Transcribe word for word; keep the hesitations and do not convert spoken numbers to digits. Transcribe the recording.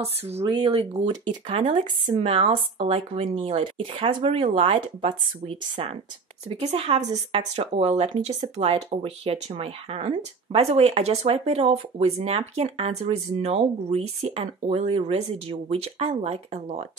Really good. It kind of like smells like vanilla. It has very light but sweet scent. So because I have this extra oil, let me just apply it over here to my hand. By the way, I just wipe it off with napkin and there is no greasy and oily residue, which I like a lot.